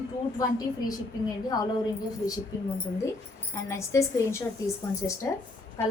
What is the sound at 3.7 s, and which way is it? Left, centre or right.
A woman's voice, centre.